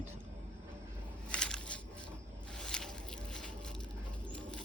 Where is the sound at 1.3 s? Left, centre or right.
Centre.